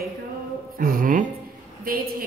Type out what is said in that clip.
They take